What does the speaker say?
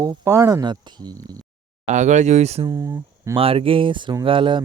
પણ નથી. આગળ જોઈશું, માર્ગે શૃગાલ.